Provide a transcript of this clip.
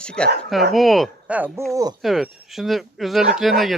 Bisiklet. Ha, bu o. Ha bu o. Evet. Şimdi özelliklerine gelelim.